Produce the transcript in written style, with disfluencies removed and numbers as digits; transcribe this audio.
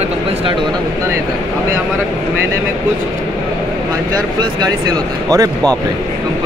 Company start हुआ ना, उतना नहीं था। अभी हमारा महीने में कुछ 1000 प्लस गाड़ी सेल होता है। अरे बाप रे। कंपनी।